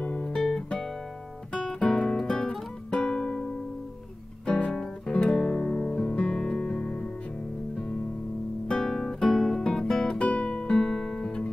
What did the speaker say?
(no speech)